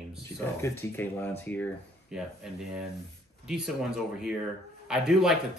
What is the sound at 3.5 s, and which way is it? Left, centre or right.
Speech, centre.